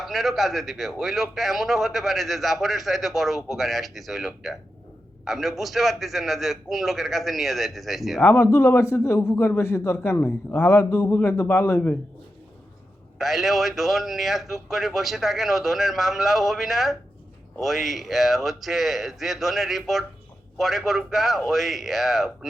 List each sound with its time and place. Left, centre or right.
0.0 s a man's voice: centre
8.2 s speech: left
8.4 s a man's voice: left
13.1 s a man's voice: centre